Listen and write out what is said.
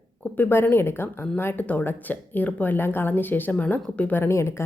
കുപ്പിഭരണി എടുക്കാം. നന്നായിട്ട് തുടച്ച് ഈർപ്പമെല്ലാം കളഞ്ഞ ശേഷമാണ് കുപ്പിഭരണി എടുക്കാൻ.